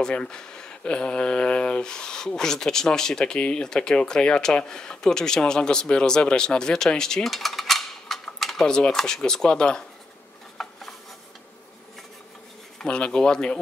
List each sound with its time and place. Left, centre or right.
0.0 s speech: centre
10.6 s rub: centre
12.7 s speech: centre